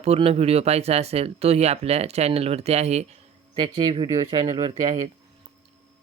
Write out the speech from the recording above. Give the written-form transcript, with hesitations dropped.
पूर्ण व्हिडिओ पाहायचा असेल तोही आपल्या चॅनलवरती आहे, त्याचे व्हिडिओ चॅनलवरती आहेत.